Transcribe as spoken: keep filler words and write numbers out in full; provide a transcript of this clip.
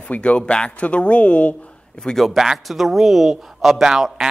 If we go back to the rule, if we go back to the rule about